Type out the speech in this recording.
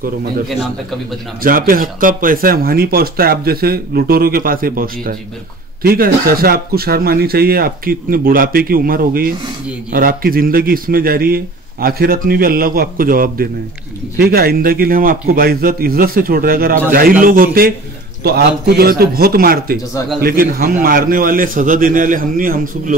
करो मदरसे। इनके नाम पे कभी बदनामी। जहाँ पे हक का पैसा है वहाँ नहीं पहुँचता है, आप जैसे लुटेरों के पास ही पहुँचता है। जी बिल्कुल। ठीक है चाचा, आपको शर्म आनी चाहिए, आपकी इतने बुढ़ापे की उम्र हो गई है और आपकी जिंदगी इसमें जारी है, आखिरत में भी अल्लाह को आपको जवाब देना है। ठीक है, आइंदा के लिए हम आपको बाइज्जत इज्जत से छोड़ रहे हैं। अगर आप जाहिल लोग होते तो आपको जो है तो बहुत मारते, लेकिन हम मारने वाले, सजा देने वाले हम नहीं, हम सब लोग।